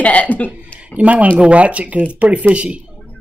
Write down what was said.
Yet. You might want to go watch it because it's pretty fishy.